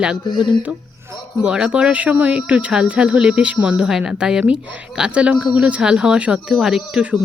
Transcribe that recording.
লাগবে বলুন তো? বড়া পড়ার সময় একটু ঝাল ঝাল হলে বেশ মন্দ হয় না, তাই আমি কাঁচা লঙ্কাগুলো ঝাল হওয়া সত্ত্বেও আরেকটু শুকনো।